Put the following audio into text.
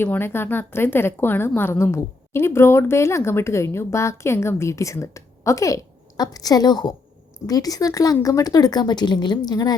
പോണേ, കാരണം അത്രയും തിരക്കുമാണ്, മറന്നും പോവും. ഇനി ബ്രോഡ്വേയിൽ അങ്കം വിട്ട് കഴിഞ്ഞു, ബാക്കി അംഗം വീട്ടിൽ ചെന്നിട്ട്. ഓക്കെ, അപ്പം ചലോ ഹോം. വീട്ടിൽ ചെന്നിട്ടുള്ള അങ്കം വെട്ടം എടുക്കാൻ പറ്റിയില്ലെങ്കിലും ഞങ്ങളുടെ